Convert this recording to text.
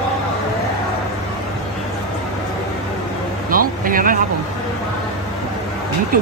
น้องเป็นไงบ้างครับผม จุ